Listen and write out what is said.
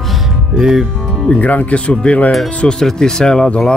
I granke su bile susreti sela, dolazile.